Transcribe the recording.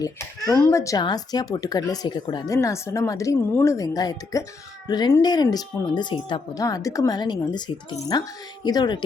ரொம்ப ஜாஸ்தியாக பொட்டுக்கடலை சேர்க்கக்கூடாது. நான் சொன்ன மாதிரி 3 வெங்காயத்துக்கு ஒரு 2 ஸ்பூன் வந்து சேர்த்தா போதும். அதுக்கு மேலே நீங்கள் வந்து சேர்த்துட்டிங்கன்னா இதோட